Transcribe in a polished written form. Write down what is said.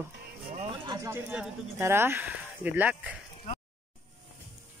Tara, good luck.